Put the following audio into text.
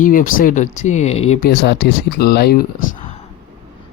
ఈ వెబ్సైట్ వచ్చి APSRTC live.